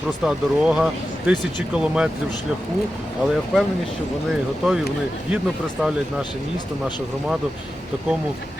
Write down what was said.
Проста дорога, тисячі кілометрів шляху, але я впевнений, що вони готові, вони гідно представлять наше місто, нашу громаду в такому